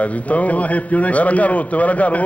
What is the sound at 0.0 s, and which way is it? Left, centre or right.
A man's voice, left.